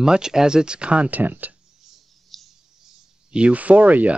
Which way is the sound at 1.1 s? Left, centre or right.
Right.